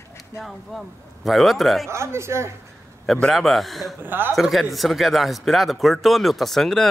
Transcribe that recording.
Não, vamos. Vai outra? Ah, bicho, é. É braba? É braba. Você não quer dar uma respirada? Cortou, meu, tá sangrando.